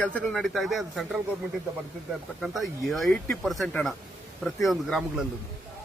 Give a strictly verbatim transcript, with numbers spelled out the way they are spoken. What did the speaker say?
ಕೆಲಸಗಳು ನಡೀತಾ ಇದೆ. ಅದು ಸೆಂಟ್ರಲ್ ಗೌರ್ಮೆಂಟ್ ಇಂದ ಬರ್ತಿರ್ತಕ್ಕಂಥ ಏಯ್ಟಿ ಪರ್ಸೆಂಟ್ ಹಣ ಪ್ರತಿಯೊಂದು ಗ್ರಾಮಗಳಲ್ಲೂ.